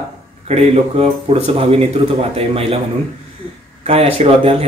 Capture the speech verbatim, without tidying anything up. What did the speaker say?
कडे लोक पुढचं भावी नेतृत्व पाहत आहे महिला म्हणून, काय आशीर्वाद द्याल?